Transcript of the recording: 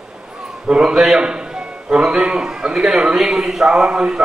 హృదయం, హృదయం. అందుకని హృదయం గురించి చాలా మంది.